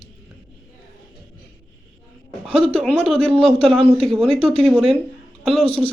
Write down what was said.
হযরত ওমর রাদিয়াল্লাহু তাআলা আনহু থেকে বর্ণিত, তিনি বলেন, আল্লাহ রাসূল।